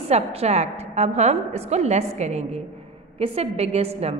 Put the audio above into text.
Subtract, अब हम इसको लेस करेंगे किससे, बिगेस्ट नंबर।